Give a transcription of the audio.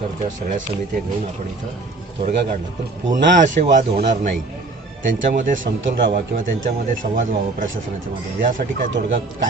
त्या सगळ्या समित्या घेऊन आपण इथं तोडगा काढला. पण पुन्हा असे वाद होणार नाही, त्यांच्यामध्ये समतोल राहावा किंवा त्यांच्यामध्ये संवाद व्हावा प्रशासनाच्या माध्यमातून, यासाठी काय तोडगा काय?